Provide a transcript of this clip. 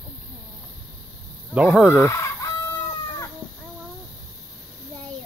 Don't hurt her. I won't.